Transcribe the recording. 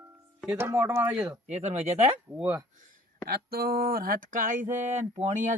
ખેતરમાં ઓટો મારવા ગયો. એ તો મજા હતા. ઉવ્વ. આ તો રાત કાળી છે ને પોણી.